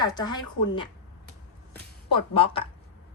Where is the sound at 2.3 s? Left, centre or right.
Centre.